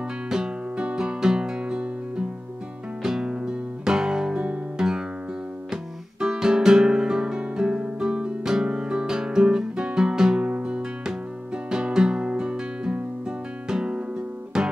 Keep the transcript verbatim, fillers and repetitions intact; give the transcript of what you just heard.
(no speech)